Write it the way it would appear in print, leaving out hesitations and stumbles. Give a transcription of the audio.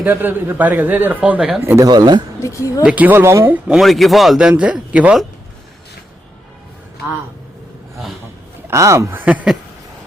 এটা বাইরে গেছে, এর ফল দেখেন। এটা ফল না? এটা কি ফল মামু? মামু, এটা কি ফল দেন যে? কি ফল? আম।